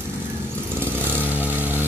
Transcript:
(no speech)